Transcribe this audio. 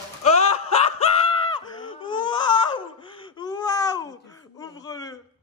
Waouh! Waouh! Ouvre-le.